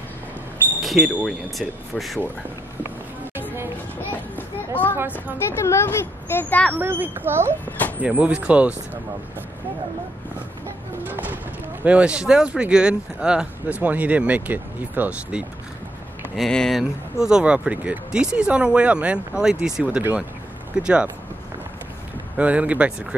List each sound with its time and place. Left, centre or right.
0.7 s speech: centre
3.3 s a sound: right
4.4 s a sound: left
5.6 s speech: left
6.7 s speech: right
8.0 s speech: centre
11.1 s speech: right
16.3 s speech: centre
17.2 s speech: centre
22.4 s speech: centre